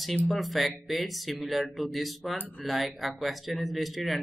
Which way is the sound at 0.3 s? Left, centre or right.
Centre.